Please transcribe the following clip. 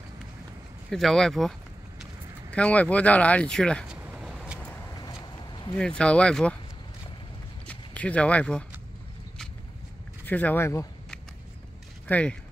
去找外婆，看外婆到哪里去了。去找外婆，去找外婆，去找外婆，快点。